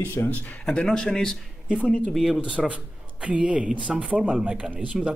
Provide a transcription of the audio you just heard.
And the notion is, if we need to be able to sort of create some formal mechanism that